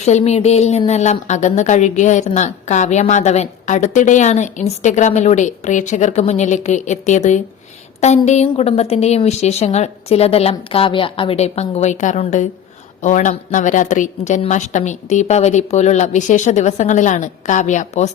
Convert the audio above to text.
Social മീഡിയയിൽ നിന്നെല്ലാം അകന്നു കഴിയുകയായിരുന്ന കാവ്യ മാധവൻ അടുത്തിടെയാണ് ഇൻസ്റ്റഗ്രാമിലൂടെ പ്രേക്ഷകർക്ക് മുന്നിലേക്ക് എത്തിയത്. തന്റെയും കുടുംബത്തിന്റെയും വിശേഷങ്ങൾ ചിലതെല്ലാം കാവ്യ അവിടെ പങ്കുവയ്ക്കാറുണ്ട്. ഓണം, നവരാത്രി, ജന്മാഷ്ടമി, ദീപാവലി പോലുള്ള വിശേഷ ദിവസങ്ങളിലാണ് കാവ്യ പോസ്റ്റ്.